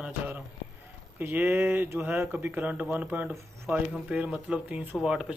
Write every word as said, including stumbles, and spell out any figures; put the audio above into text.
चाह रहा हूँ कि ये जो है कभी current one point five ampere मतलब तीन सौ वाट पे।